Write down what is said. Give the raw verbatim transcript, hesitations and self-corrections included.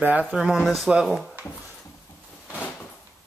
Bathroom on this level.